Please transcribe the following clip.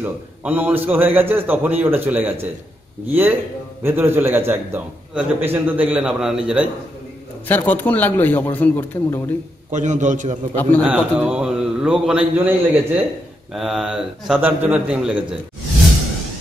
অন্যমনস্ক হয়ে গেছে, তখনই ওটা চলে গেছে, গিয়ে ভেতরে চলে গেছে একদম। পেশেন্ট তো দেখলেন আপনারা নিজেরাই। স্যার, কতক্ষণ লাগলো এই অপারেশন করতে মোটামুটি? কজনের দল ছিল আপনার? আপনাদের কত লোক অনেকজনেই লেগেছে, 7-8 জনের টিম লেগেছে।